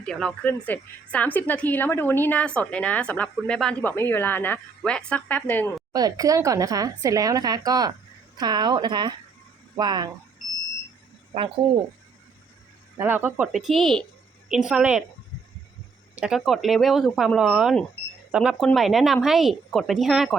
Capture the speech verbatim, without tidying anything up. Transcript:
เดี๋ยวเราขึ้นเสร็จ สามสิบ นาทีแล้วมาดูนี่หน้าสดเลยนะสำหรับคุณแม่บ้านที่บอกไม่มีเวลานะ แวะสักแป๊บหนึ่งเปิดเครื่องก่อนนะคะ เสร็จแล้วนะคะก็เท้านะคะ วาง วางคู่ แล้วเราก็กดไปที่อินฟราเรด แล้วก็กดเลเวลก็คือความร้อนสำหรับคนใหม่แนะนำให้กดไปที่ ห้า ก่อน